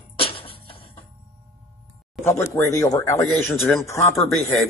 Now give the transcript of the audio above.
Public radio over allegations of improper behavior.